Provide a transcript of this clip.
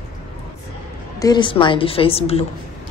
ديري smiley face blue.